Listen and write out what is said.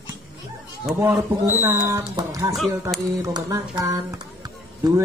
Nomor punggung 6 berhasil tadi memenangkan.